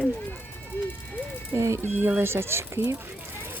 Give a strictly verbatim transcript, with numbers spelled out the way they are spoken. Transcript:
Є лежачки.